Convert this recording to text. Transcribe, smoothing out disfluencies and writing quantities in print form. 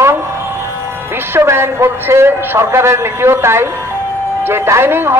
বিশ্ব ব্যাংক বলছে, সরকারের নীতিও তাই, যে ডাইনিং।